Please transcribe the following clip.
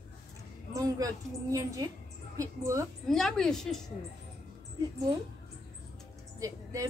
Mongrel too mangy. Pit bull. Me not be Shih Tzu. Pit bull. They